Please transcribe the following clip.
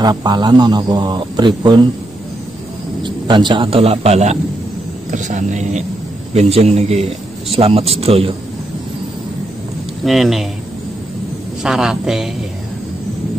Rapalan napa pripun bancaan tolak balak kersane benjing niki slamet sedaya. Ngene. Syarate ya.